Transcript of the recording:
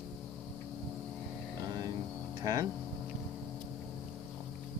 9, 10.